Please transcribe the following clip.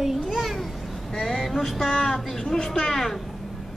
No sta, dîs, no sta.